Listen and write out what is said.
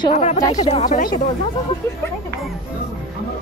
আবার রেখে দাও, আবার রেখে দাও, যাও যাও।